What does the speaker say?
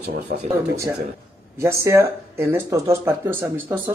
Más fácil que todo funcione. Ya sea en estos dos partidos amistosos.